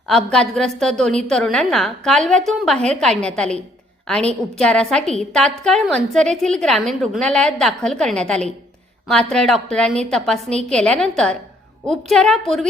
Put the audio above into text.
अपघातग्रस्त दोन्ही तरुणांना कालव्यातून बाहेर काढण्यात आले आणि उपचारासाठी तात्काळ मंचर येथील ग्रामीण रुग्णालयात दाखल करण्यात आले. मात्र डॉक्टरांनी तपासणी केल्यानंतर उपचारापूर्वी.